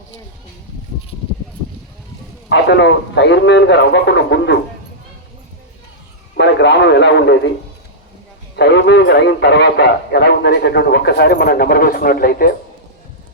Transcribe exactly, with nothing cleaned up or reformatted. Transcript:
అతను చైర్మన్ గారు అవ్వకుండా ముందు మన గ్రామం ఎలా ఉండేది, చైర్మన్ గారు అయిన తర్వాత ఎలా ఉందనేటటువంటి ఒక్కసారి మనం నెమరు వేసుకున్నట్లయితే.